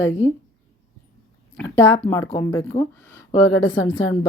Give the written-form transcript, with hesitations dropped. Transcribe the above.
Tap ಮಾಡ್ಕೊಬೇಕು. ಒಳಗಡೆ ಸಣ್ಣ ಸಣ್ಣ.